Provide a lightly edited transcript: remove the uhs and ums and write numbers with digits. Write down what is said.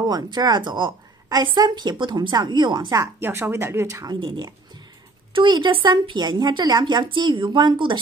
往这儿走。哎，三撇不同向，越往下要稍微的略长一点点。注意这三撇，你看这两撇要介于弯钩的。